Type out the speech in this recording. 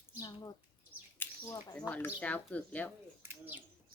นั่งรถทั่วไป ไปหอดลูกสาวกึกแล้ว